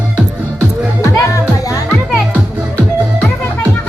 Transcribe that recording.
Bet! Ano, Bet? Ano, Bet? Pahinga.